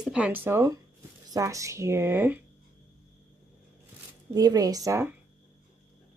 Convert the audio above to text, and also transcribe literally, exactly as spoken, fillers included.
The pencil, that's here. The eraser.